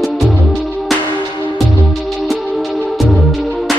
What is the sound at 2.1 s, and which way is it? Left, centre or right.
Music, centre.